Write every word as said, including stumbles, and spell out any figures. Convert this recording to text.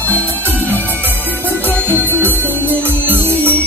¿Por qué te fuiste de mí?